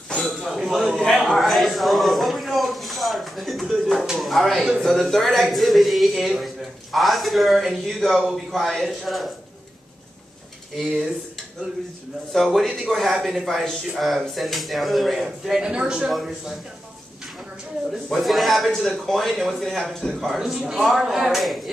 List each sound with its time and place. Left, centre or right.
0.2 s a sound: centre
4.2 s speech: centre
10.8 s speech: centre
12.5 s speech: centre
15.7 s speech: centre
16.1 s speech: centre
18.1 s a man's voice: centre
20.3 s speech: centre